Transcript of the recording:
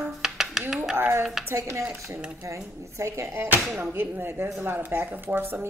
You are taking action, okay? You're taking action. I'm getting that there's a lot of back and forth. Some of